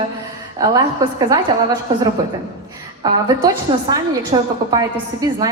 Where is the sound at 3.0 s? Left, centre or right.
Centre.